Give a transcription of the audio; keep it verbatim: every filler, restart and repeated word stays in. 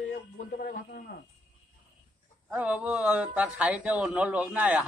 বলতে পারে ঘটনা না। আরে বাবু, তার সাইডে অন্য লোক নাই।